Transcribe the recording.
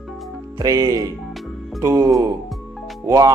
3, 2, 1.